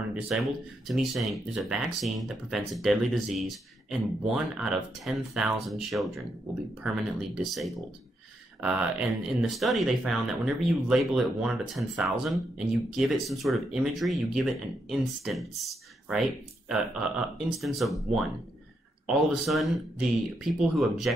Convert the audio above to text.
Disabled, to me saying there's a vaccine that prevents a deadly disease and 1 out of 10,000 children will be permanently disabled. And in the study, they found that whenever you label it 1 out of 10,000 and you give it some sort of imagery, you give it an instance, right? Instance of one. All of a sudden, the people who object